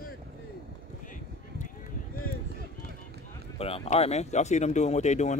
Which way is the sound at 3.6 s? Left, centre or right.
Left.